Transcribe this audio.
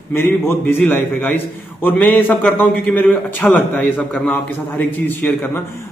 मेरी भी बहुत बिजी लाइफ है गाइस, और मैं ये सब करता हूँ क्योंकि मेरे को अच्छा लगता है ये सब करना, आपके साथ हर एक चीज शेयर करना।